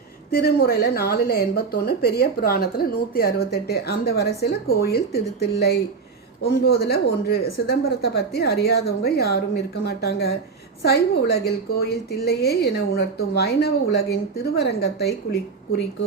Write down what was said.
திருமுறையில் 4ல் 81, பெரிய புராணத்தில் 168. அந்த வரிசையில் கோயில் திருத்தில்லை. 9ல் 1. சிதம்பரத்தை பற்றி அறியாதவங்க யாரும் இருக்க மாட்டாங்க. சைவ உலகில் கோயில் தில்லையே என உணர்த்தும் வைணவ உலகின் திருவரங்கத்தை குறிக்கும்.